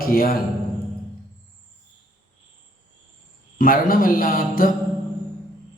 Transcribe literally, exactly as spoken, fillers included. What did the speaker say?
മരണമല്ലാത്ത.